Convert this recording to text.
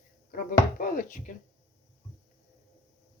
Крабові палички.